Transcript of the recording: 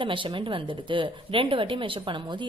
Measurement வந்துடுது. ரெண்டு வாட்டி மெஷர் பண்ணும்போது.